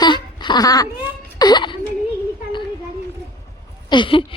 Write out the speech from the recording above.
ಆಮೇಲೆ ಈಗ ಇಳಿತಾನ ನೋಡ್ರಿ ಗಾಡಿ.